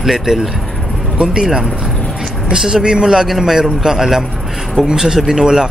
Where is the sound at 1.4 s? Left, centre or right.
Centre.